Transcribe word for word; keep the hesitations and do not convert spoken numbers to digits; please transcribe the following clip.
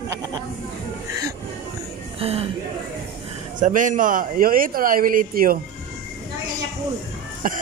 Sabihin mo, you eat or I will eat you.